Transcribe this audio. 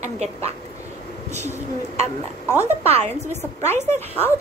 and get back. All the parents were surprised at how